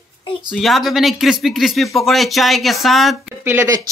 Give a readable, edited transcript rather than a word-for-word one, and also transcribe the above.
तो यहाँ पे मैंने क्रिस्पी क्रिस्पी पकौड़े चाय के साथ पी लेते।